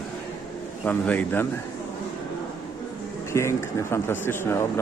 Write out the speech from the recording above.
Van Weyden. Piękny, fantastyczny obraz.